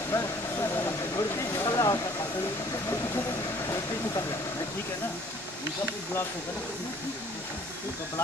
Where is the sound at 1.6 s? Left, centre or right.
Left.